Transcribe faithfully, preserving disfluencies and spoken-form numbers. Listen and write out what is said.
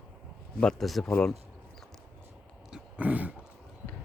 বাড়তেছে ফলন।